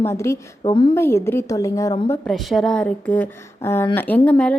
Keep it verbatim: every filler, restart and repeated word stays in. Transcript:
மாதிரி ரொம்ப எதிரி தொல்லைங்க, ரொம்ப ப்ரெஷராக இருக்குது, எங்கள் மேலே.